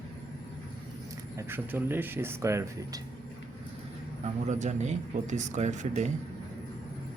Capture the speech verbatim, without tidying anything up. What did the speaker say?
একশো চল্লিশ square feet. আমরা জানি প্রতি স্কোয়ার ফিটে।